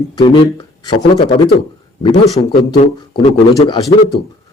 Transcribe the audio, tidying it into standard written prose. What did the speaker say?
প্রেমের সফলতা পাবে তো? বিবাহ সংক্রান্ত কোনো গোলযোগ আসবে না তো?